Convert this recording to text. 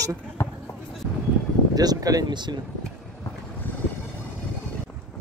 Держим коленями сильно.